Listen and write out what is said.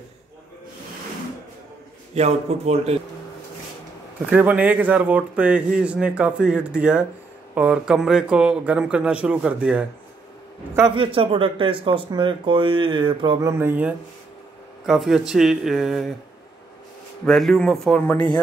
ये output voltage तकरीबन 1000 volt पे ही इसने काफ़ी हीट दिया है और कमरे को गर्म करना शुरू कर दिया है। काफ़ी अच्छा प्रोडक्ट है, इस कॉस्ट में कोई प्रॉब्लम नहीं है, काफ़ी अच्छी value for money है।